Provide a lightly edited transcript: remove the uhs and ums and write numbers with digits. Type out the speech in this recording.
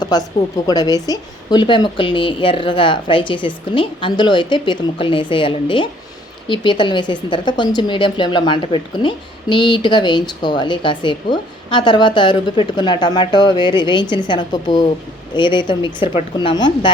పసుపు ఉప్పు కూడా వేసి ఉల్లిపాయ ముక్కల్ని ఎర్రగా ఫ్రై చేసేసుకుని అందులో అయితే పీత ముక్కల్ని వేసేయాలండి. ఈ పీతలను వేసేసిన తర్వాత కొంచెం మీడియం ఫ్లేమ్లో మంట పెట్టుకుని నీట్గా వేయించుకోవాలి కాసేపు. ఆ తర్వాత రుబ్బి పెట్టుకున్న టమాటో వేయించిన శనగపప్పు ఏదైతే మిక్సర్ పట్టుకున్నామో.